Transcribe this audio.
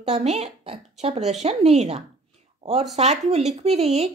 में अच्छा प्रदर्शन नहीं रहा। और साथ ही वो लिख भी रही है।